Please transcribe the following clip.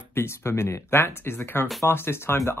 beats per minute. That is the current fastest time that